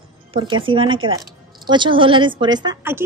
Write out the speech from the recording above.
Porque así van a quedar. $8 por esta. Aquí.